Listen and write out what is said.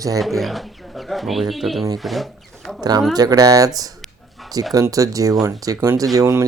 आहेत या, बघू शकता तुम्ही इकडे. तर आमच्याकडे आज चिकनचं जेवण. चिकनचं जेवण म्हणजे.